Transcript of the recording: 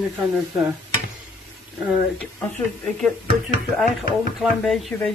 Dan kan het, ik heb, dat is je eigen olie, een klein beetje, weet.